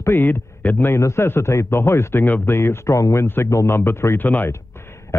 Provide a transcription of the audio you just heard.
Speed, it may necessitate the hoisting of the strong wind signal number 3 tonight.